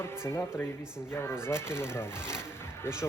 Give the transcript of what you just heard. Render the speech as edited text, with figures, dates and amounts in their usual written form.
Ціна 3,8 євро за кілограм. Якщо